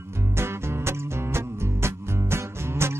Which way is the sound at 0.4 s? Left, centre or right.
Right.